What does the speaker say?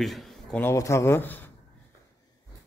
Bir qonaq otağı.